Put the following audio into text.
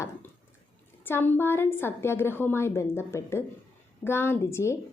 ചമ്പാരൻ സത്യാഗ്രഹവുമായി ബന്ധപ്പെട്ട് ഗാന്ധിജിയെ